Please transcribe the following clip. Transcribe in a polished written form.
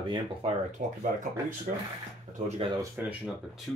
The amplifier I talked about a couple weeks ago. I told you guys I was finishing up a